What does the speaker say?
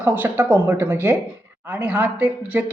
खाऊ शकता कोंबट म्हणजे. आणि हा ते जे.